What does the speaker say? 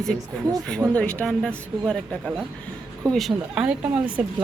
যে খুব সুন্দর স্ট্যান্ডার্ড সুপার একটা কালার, খুবই সুন্দর। আরেকটা মাল আছে।